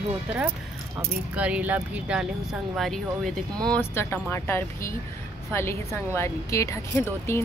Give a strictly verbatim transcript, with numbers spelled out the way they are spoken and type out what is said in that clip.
हो तरफ। अभी करेला भी डाले हो संगवारी हो। ये देख मस्त टमाटर भी फले है संगवारी के ठके दो तीन।